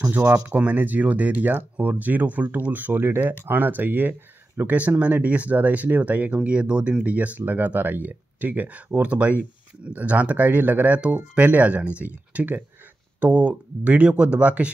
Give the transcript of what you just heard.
जो आपको मैंने 0 दे दिया और 0 full to full solid है, आना चाहिए। लोकेशन मैंने डीएस ज़्यादा इसलिए बताई है क्योंकि ये 2 दिन डीएस लगातार आई है, ठीक है। और तो भाई जहाँ तक आइडिया लग रहा है तो पहले आ जानी चाहिए, ठीक है। तो वीडियो को दबा के।